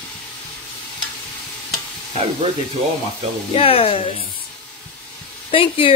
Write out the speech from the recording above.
Happy birthday to all my fellow Libras, man. Yes. Thank you.